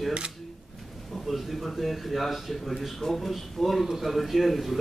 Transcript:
Ένωση, οπωσδήποτε χρειάστηκε πολύς κόπος. Όλο το καλοκαίρι.